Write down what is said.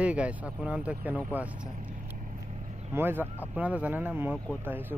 এই গাইছ, আপোনালোকে কেনেকুৱা আছে? আপোনালোকে জানেনে মই ক'ত আহিছোঁ?